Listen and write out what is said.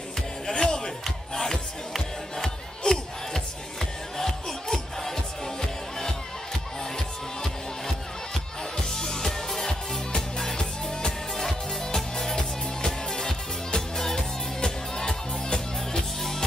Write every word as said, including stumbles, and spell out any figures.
Ja, Leowe. Oeh. Oeh, oeh.